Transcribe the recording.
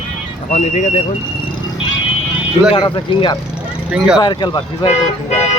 এখন এদিকে দেখুন, ফিঙ্গার আছে, finger. Finger. Free fire খেলবা, ফ্রি ফায়ার খেলবা, ফিঙ্গার।